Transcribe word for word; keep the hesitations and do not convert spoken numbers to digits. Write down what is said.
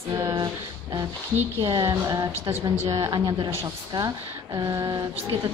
Piknikiem, czytać będzie Ania Dereszowska. Wszystkie te